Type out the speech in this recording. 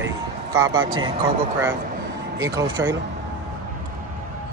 A 5x10 Cargo Craft enclosed trailer.